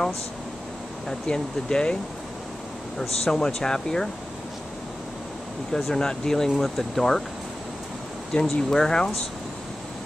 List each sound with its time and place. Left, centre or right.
1.2 s speech: centre
3.0 s speech: centre
5.7 s speech: centre
8.3 s speech: centre